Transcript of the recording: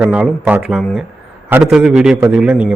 பார்க்கலாமுங்க. அடுத்தது வீடியோ பதிவில் நீங்கள்.